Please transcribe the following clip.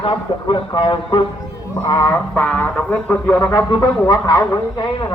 ครับจะเคลื่อนเข้ากลุ่ม ป่าน้ำเงินคนเดียวนะครับดูเรื่องหัวขาวหัวใหญ่นะ